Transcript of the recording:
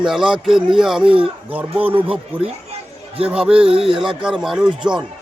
মেলাকে নিয়ে আমি গর্ব অনুভব করি, যেভাবে এই এলাকার মানুষজন।